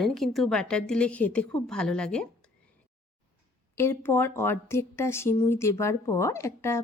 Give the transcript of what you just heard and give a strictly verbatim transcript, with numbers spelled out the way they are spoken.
কিন্তু বাটার দিলে খেতে খুব ভালো লাগে। এরপর অর্ধেকটা সিমুই দেবার পর একটা।